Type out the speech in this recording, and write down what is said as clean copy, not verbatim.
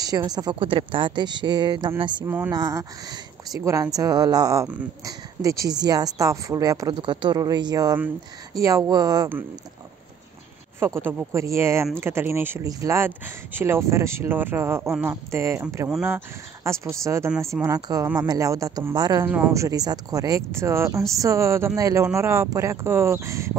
S-a făcut dreptate și doamna Simona, cu siguranță, la decizia staffului, a producătorului, i-au făcut o bucurie Cătălinei și lui Vlad și le oferă și lor o noapte împreună. A spus doamna Simona că mamele au dat-o în bară, nu au jurizat corect, însă doamna Eleonora părea că